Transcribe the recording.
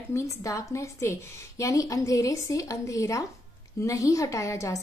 Means darkness से, यानी अंधेरे से अंधेरा नहीं हटाया जा।